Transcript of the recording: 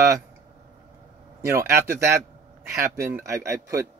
You know, after that happened, I put